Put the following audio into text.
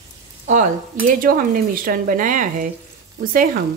और ये जो हमने मिश्रण बनाया है उसे हम